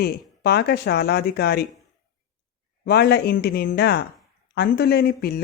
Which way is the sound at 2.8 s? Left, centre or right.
Left.